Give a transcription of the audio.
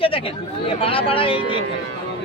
দেখেন, বাড়া বাড়া এই যে।